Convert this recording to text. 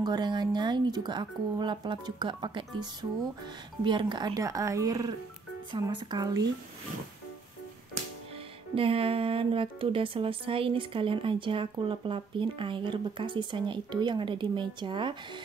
Gorengannya ini juga aku lap-lap juga pakai tisu biar nggak ada air sama sekali. Dan waktu udah selesai, ini sekalian aja aku lap-lapin air bekas sisanya itu yang ada di meja.